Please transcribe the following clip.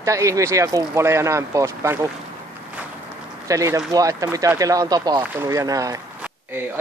Ihmisiä kuvaile ja näin poispäin, kun selitän vaan, että mitä siellä on tapahtunut ja näin. Ei.